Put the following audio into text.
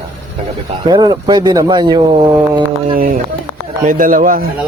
Kagabi pa. Pero pwede naman yung may dalawa.